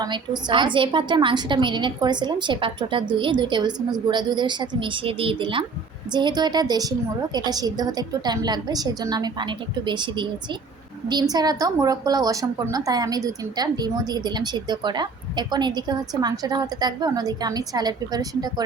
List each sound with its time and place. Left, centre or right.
0.0 s a woman's voice: centre